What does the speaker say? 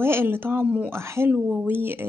واللي طعمه حلو.